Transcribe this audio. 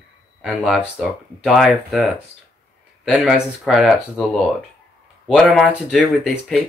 and livestock die of thirst." Then Moses cried out to the Lord, "What am I to do with these people?